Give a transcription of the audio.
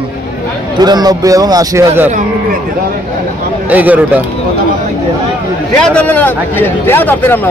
93 এবং 80,000 এই গরুটা।